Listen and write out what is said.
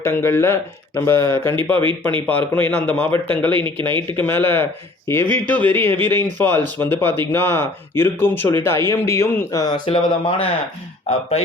மாவட்டங்களில் நம்ம கண்டிப்பாக வெயிட் பண்ணி பார்க்கணும். ஏன்னா அந்த மாவட்டங்களில் இன்னைக்கு நைட்டுக்கு மேலே heavy to very heavy rainfalls வந்து பார்த்திங்கன்னா இருக்கும்னு சொல்லிட்டு ஐஎம்டியும் சில விதமான.